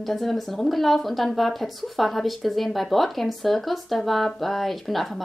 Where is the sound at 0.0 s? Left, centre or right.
Centre.